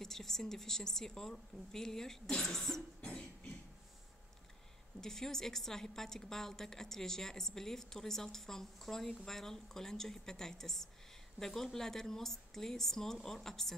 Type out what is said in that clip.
Antitrypsin deficiency or biliary disease. Diffuse extrahepatic bile duct atresia is believed to result from chronic viral cholangiohepatitis. The gallbladder mostly small or absent.